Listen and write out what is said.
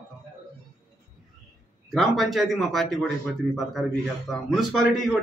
గ్రామ పంచాయతీ మా పార్టీ కూడా అయిపోతే మీ పథకాలు బీగేస్తాం, మున్సిపాలిటీ కూడా.